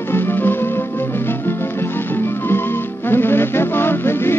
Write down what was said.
Canciones que por sentir.